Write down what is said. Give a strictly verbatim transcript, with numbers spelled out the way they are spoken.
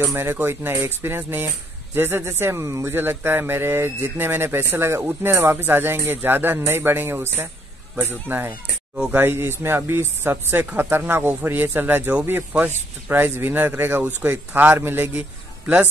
मेरे को इतना एक्सपीरियंस नहीं है। जैसे जैसे मुझे लगता है मेरे जितने मैंने पैसे लगा उतने वापस आ जाएंगे, ज़्यादा नहीं बढ़ेंगे उससे, बस उतना है। तो गाइस इसमें अभी सबसे खतरनाक ऑफर ये चल रहा है, जो भी first prize winner करेगा उसको एक थार मिलेगी, प्लस।